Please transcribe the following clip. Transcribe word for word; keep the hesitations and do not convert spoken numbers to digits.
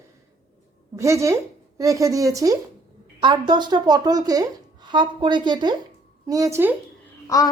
ভেজে রেখে দিয়েছি। আট দশটা পটলকে হাফ করে কেটে নিয়েছি। আর।